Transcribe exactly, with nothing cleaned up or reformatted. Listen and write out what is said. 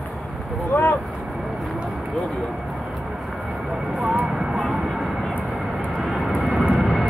Two out.